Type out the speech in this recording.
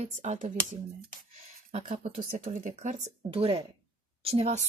Altă viziune. La capătul setului de cărți, durere. Cineva